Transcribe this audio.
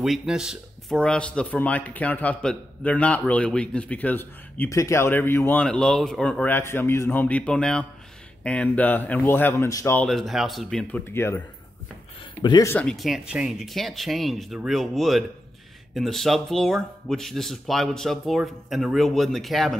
Weakness for us, the Formica countertops, but they're not really a weakness because you pick out whatever you want at Lowe's, or actually I'm using Home Depot now, and we'll have them installed as the house is being put together. But here's something you can't change. You can't change the real wood in the subfloor, which this is plywood subfloor, and the real wood in the cabin.